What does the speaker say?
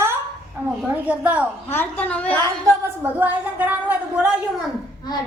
અને ઉઘરાણી કરતા આવો. હાર તો હવે. કાલ તો બસ બધું આયોજન કરવાનું હોય તો બોલાવજો મને. હા.